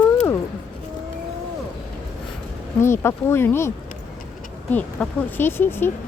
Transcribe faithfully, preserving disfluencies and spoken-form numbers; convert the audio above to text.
นี่ปลาพูอยู่นี่ นี่ปลาพูชี้ชี้ชี้。